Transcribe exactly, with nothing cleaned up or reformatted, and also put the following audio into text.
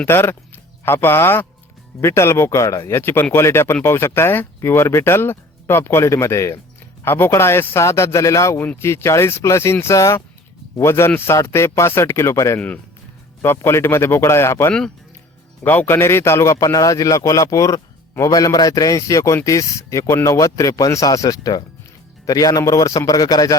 नंतर हा पहा बिटल बोकड, याची पण क्वालिटी आपण पाहू शकताय. Pure beetle, top क्वालिटीमध्ये. हा बोकड आहे सहा दात झालेला, उंची चाळीस प्लस इंच, वजन साठ ते पासष्ट किलोपर्यंत. टॉप क्वालिटीमध्ये बोकड आहे हा पण. गाव कनेरी, तालुका पन्हाळा, जिल्हा कोल्हापूर. मोबाईल नंबर आहे त्र्याऐंशी एकोणतीस एकोणनव्वद त्रेपन्न सहासष्ट. तर या नंबरवर संपर्क करायचा.